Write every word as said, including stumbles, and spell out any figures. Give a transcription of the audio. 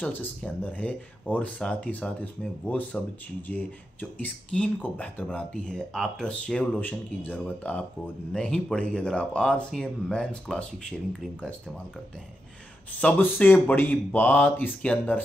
इसके अंदर है और साथ ही साथ इसमें वो सब चीज़ें जो स्किन को बेहतर बनाती है। After shave lotion की ज़रूरत आपको नहीं पड़ेगी अगर आप R C M men's classic shaving cream का इस्तेमाल करते हैं। सबसे बड़ी बात, इसके अंदर।